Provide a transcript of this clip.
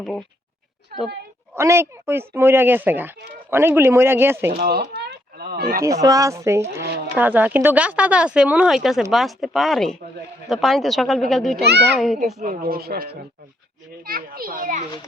তো অনেক মইরা গেছে গা, অনেকগুলি মইরা গেছে, কিছু আছে তাজা, কিন্তু গাছ তাজা আছে মনে হইতাছে বাঁচতে পারে। তো পানিতে সকাল বিকাল দুই টাইম দেওয়া হইতেছে।